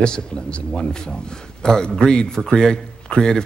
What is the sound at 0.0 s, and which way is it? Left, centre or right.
A man's voice, centre.